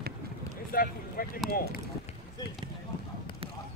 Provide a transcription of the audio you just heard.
Inside foot, working more. See.